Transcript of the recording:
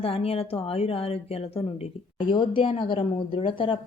ధాన్యాలతో ఆయురారోగ్యాలతో నుండిరి. అయోధ్యానగరము దృఢతర.